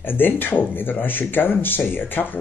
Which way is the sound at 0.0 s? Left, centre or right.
Left.